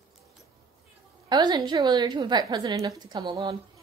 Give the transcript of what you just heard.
I wasn't sure whether to invite President Nook to come along.